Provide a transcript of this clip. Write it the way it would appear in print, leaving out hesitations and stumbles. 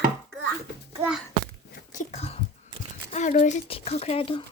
끄아, 끄아. 스티커. 아, 롤 스티커 그래도.